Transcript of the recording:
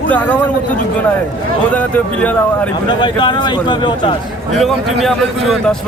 আগামার মতো যোগ্য নাই, ও জায়গাতে প্লেয়ার আর এরকম টিম নিয়ে আমরা খুবই হতাশ।